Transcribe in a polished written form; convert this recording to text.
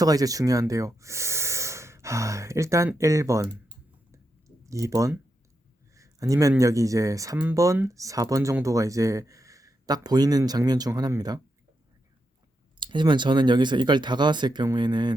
가 이제 중요한데요. 일단 1번, 2번, 아니면 여기 이제 3번, 4번 정도가 이제 딱 보이는 장면 중 하나입니다. 하지만 저는 여기서 이걸 다가왔을 경우에는